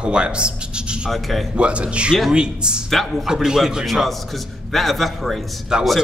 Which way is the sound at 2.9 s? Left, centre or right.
Centre.